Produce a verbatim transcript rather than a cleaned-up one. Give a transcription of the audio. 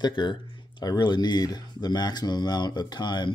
Thicker, I really need the maximum amount of time.